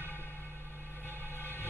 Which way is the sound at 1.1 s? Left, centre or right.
Left.